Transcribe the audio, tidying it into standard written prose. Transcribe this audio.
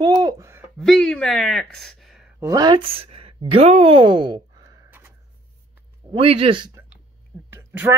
VMAX. Let's go. We just